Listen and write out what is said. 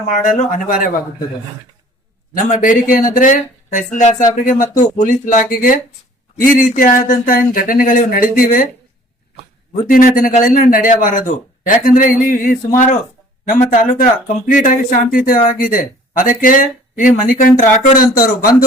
ಮಾಡಲು ಅನಿವಾರ್ಯವಾಗುತ್ತದೆ. ನಮ್ಮ ಬೇಡಿಕೆ ಏನಂದ್ರೆ, ತಹಸೀಲ್ದಾರ್ ಸಾಹೇಬರಿಗೆ ಮತ್ತು ಪೊಲೀಸ್ ಇಲಾಖೆಗೆ ಈ ರೀತಿಯಾದಂತಹ ಏನ್ ಘಟನೆಗಳು ನಡೆದಿವೆ, ಮುಂದಿನ ದಿನಗಳಲ್ಲಿ ನಡೆಯಬಾರದು. ಯಾಕಂದ್ರೆ ಇಲ್ಲಿ ಈ ಸುಮಾರು ನಮ್ಮ ತಾಲೂಕ ಕಂಪ್ಲೀಟ್ ಆಗಿ ಶಾಂತಿಯುತವಾಗಿದೆ. ಅದಕ್ಕೆ ಈ ಮಣಿಕಂಠ ರಾಠೋಡ್ ಅಂತವರು ಬಂದು.